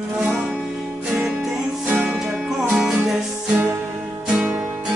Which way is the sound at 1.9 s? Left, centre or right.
Right.